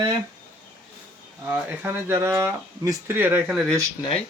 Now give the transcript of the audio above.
এখানে যারা মিস্ত্রি এরা এখানে রেস্ট নেয়।